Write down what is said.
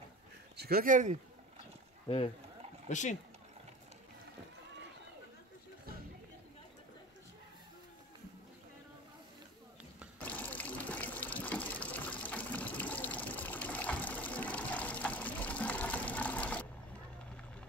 چیکار کردی؟ بشین.